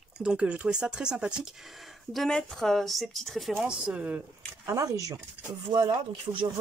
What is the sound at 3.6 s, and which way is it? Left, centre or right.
Speech, centre.